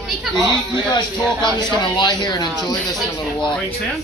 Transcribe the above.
Yeah, you guys talk, I'm just going to lie here and enjoy this for a little while. Queenstown?